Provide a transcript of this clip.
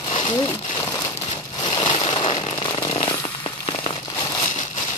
Jo.